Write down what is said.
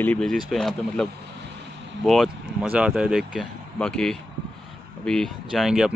Daily basis पे यहाँ पे मतलब बहुत मज़ा आता है देख के। बाकी अभी जाएंगे अपने।